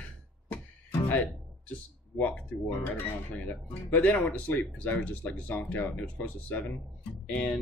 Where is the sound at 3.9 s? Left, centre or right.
Left.